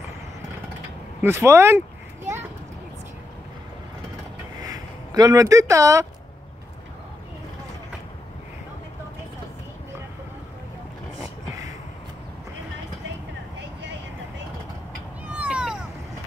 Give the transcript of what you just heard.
This fun? Yeah. Calmatita. No me tomes así, mira cómo estoy yo. And I stay ella and the baby.